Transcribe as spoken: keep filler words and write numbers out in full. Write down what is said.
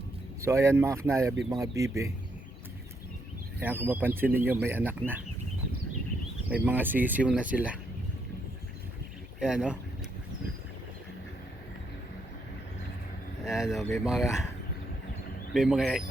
So ayan mga knayab, yung mga bibe. Ayan, kung mapansin ninyo, may anak na. May mga sisiw na sila. Ayan o. Ayan o, may mga may mga.